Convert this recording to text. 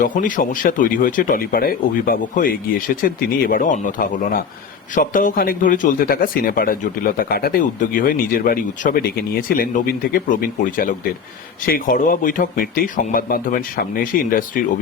যখনই সমস্যা তৈরি হয়েছে টলিপাড়ায় অভিভাবক হয়ে এগিয়ে এসেছেন তিনি, এবারও অন্যথা হলো না। সপ্তাহ খানেক ধরে চলতে থাকা সিনেপাড়ার জটিলতা কাটাতে উদ্যোগী হয়ে নিজের বাড়ি উৎসবে ডেকে নিয়েছিলেন নবীন থেকে প্রবীণ পরিচালকদের। সেই ঘরোয়া বৈঠক মিটতেই সংবাদ মাধ্যমের সামনে এসে ইন্ডাস্ট্রির।